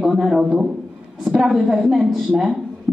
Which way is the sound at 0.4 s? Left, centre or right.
Centre.